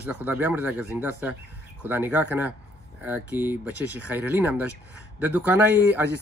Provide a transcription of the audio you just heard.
خدا بیامرزه، اگر زنده است خدا نگاه کنه، که بچه شی خیرعلی نام داشت. د دکانای حاجی.